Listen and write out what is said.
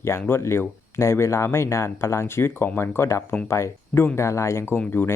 อย่างรวดเร็ว ในเวลาไม่นานพลังชีวิตของมันก็ดับลงไป ดวงดารายังคงอยู่ใน